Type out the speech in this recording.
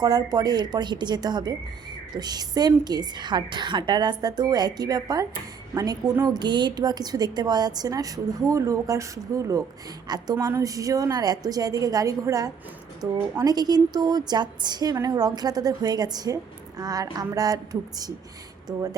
করার পরে এরপর হেঁটে যেতে হবে। তো সেম কেস, হাঁটার রাস্তাতেও একই ব্যাপার, মানে কোনো গেট বা কিছু দেখতে পাওয়া যাচ্ছে না, শুধু লোক আর শুধু লোক, এত মানুষজন আর এত চারিদিকে গাড়ি ঘোড়া। তো অনেকে কিন্তু যাচ্ছে, মানে রং খেলা তাদের হয়ে গেছে আর আমরা ঢুকছি। তো।